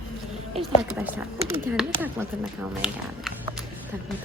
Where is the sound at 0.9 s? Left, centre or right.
Centre.